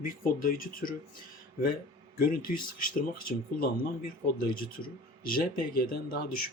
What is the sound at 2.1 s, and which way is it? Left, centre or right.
A man's voice, left.